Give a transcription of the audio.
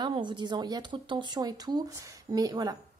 En vous disant il y a trop de tension et tout, mais voilà.